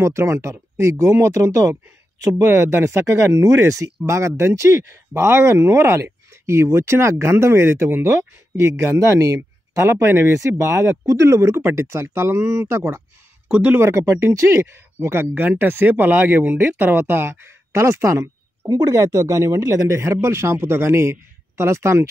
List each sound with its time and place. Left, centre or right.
0.0 s speech: right
13.5 s speech: centre
13.7 s speech: right